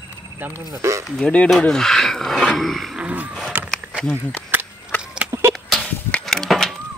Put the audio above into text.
எடு எடு எடு.